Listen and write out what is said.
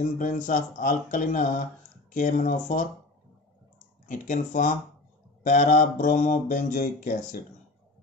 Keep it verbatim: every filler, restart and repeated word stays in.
In presence of alkaline K M N O four, it can form para-bromobenzoic acid.